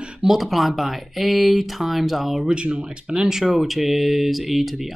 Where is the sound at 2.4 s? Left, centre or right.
Right.